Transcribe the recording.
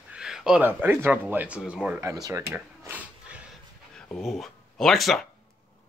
Hold up. I need to turn off the lights so there's more atmospheric in here. Ooh. Alexa!